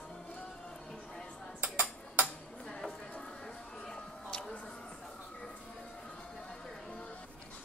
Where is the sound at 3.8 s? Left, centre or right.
Centre.